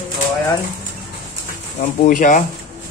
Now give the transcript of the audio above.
So ayan. Ayan po siya.